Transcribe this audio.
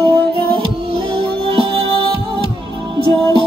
গাহিনা।